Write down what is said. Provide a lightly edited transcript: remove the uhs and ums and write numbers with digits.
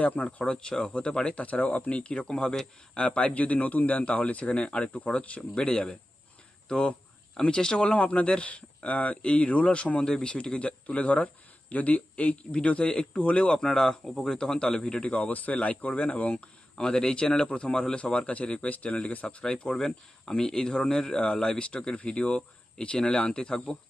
আপনার খরচ হতে পারে। তাছাড়াও আপনি কীরকমভাবে পাইপ যদি নতুন দেন তাহলে সেখানে আরেকটু খরচ বেড়ে যাবে। তো আমি চেষ্টা করলাম আপনাদের এই রোলার সম্বন্ধে বিষয়টিকে তুলে ধরার। যদি এই ভিডিওতে একটু হলেও আপনারা উপকৃত হন তাহলে ভিডিওটিকে অবশ্যই লাইক করবেন এবং আমাদের এই চ্যানেলে প্রথমবার হলে সবার কাছে রিকোয়েস্ট, চ্যানেলটিকে সাবস্ক্রাইব করবেন। আমি এই ধরনের লাইভ স্টকের ভিডিও এই চ্যানেলে আনতে থাকবো।